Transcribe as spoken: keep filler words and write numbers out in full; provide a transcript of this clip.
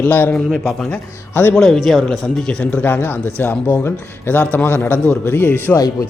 எல்லா இடங்களிலுமே பார்ப்பாங்க. அதே போல் விஜய் அவர்களை சந்திக்க சென்றிருக்காங்க. அந்த சம்பவங்கள் யதார்த்தமாக நடந்து ஒரு பெரிய இஷ்யூ ஆகிப்போச்சு.